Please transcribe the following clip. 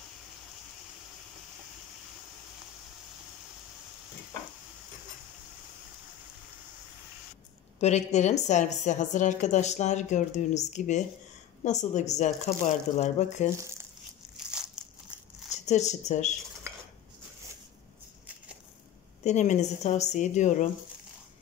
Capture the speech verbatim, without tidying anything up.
Böreklerim servise hazır arkadaşlar. Gördüğünüz gibi nasıl da güzel kabardılar. Bakın. Çıtır çıtır. Denemenizi tavsiye ediyorum.